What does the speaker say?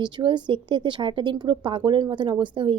Rituals দেখতে দেখতে সারাটা দিন পুরো পাগলের মতন অবস্থা হয়ে।